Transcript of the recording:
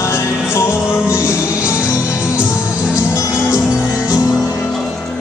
For me.